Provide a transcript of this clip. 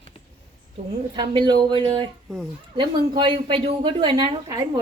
ถุงทำเป็นโลไปเลย อืม แล้วมึงคอยไปดูเขาด้วยนะเขาขายหมด